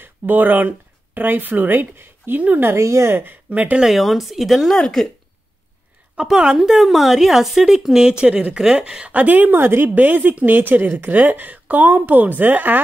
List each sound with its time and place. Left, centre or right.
0.0 s speech: right
2.8 s a woman's voice: right
3.4 s speech: right
3.8 s speech: centre
4.8 s speech: centre
6.2 s speech: centre
9.1 s a woman's voice: right
9.8 s a woman's voice: right